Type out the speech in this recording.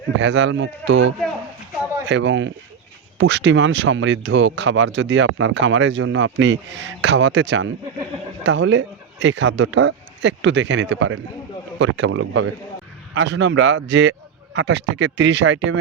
ভেজালমুক্ত এবং পুষ্টিমান সমৃদ্ধ খাবার যদি আপনার খামারের জন্য আপনি খাওয়াতে চান, তাহলে এই খাদ্যটা একটু দেখে নিতে পারেন পরীক্ষামূলকভাবে। আসুন আমরা যে 28 থেকে 30 আইটেমের।